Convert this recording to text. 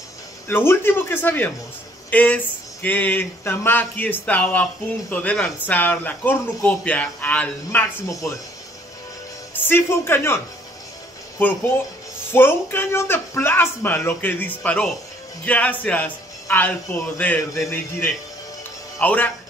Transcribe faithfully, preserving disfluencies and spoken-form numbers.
Lo último que sabíamos es que Tamaki estaba a punto de lanzar la cornucopia al máximo poder. Sí fue un cañón. Fue, fue, fue un cañón de plasma lo que disparó gracias al poder de Nejire. Ahora,